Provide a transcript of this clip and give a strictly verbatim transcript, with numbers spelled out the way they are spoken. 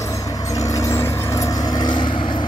(no speech)